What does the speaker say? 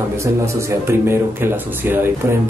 Cambios en la sociedad primero que la sociedad. Por ejemplo,